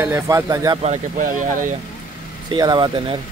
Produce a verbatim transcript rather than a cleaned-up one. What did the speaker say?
Le faltan ya para que pueda viajar ella. Sí, ya la va a tener.